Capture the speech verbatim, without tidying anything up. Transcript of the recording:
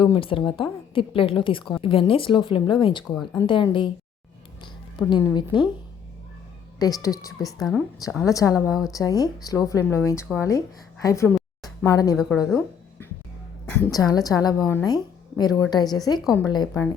Two minutes తర్వాత తిప్పి ప్లేట్లో తీసుకోవాలి. ఇవన్నీ స్లో ఫ్లేమ్లో వేయించుకోవాలి, అంతే అండి. ఇప్పుడు నేను వీటిని టేస్ట్ చూపిస్తాను. చాలా చాలా బాగా వచ్చాయి. స్లో ఫ్లేమ్లో వేయించుకోవాలి, హై ఫ్లేమ్ మాడనివ్వకూడదు. చాలా చాలా బాగున్నాయి. మీరు కూడా ట్రై చేసి కామెంట్లో చెప్పండి.